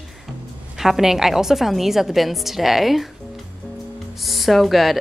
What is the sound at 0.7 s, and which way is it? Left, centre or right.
A woman's voice, centre.